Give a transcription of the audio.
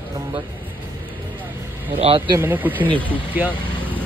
Number. और आते मैंने कुछ नहीं शूट किया।